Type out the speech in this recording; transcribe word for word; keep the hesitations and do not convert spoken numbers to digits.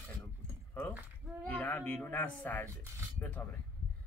بود. خب ایران بیرون از سرده. بتا بریم.